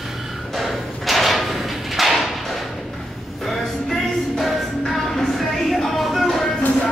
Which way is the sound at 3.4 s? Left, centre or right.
Centre.